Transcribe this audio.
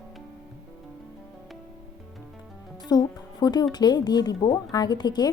soup ফুটে উঠলে দিয়ে দিব আগে থেকে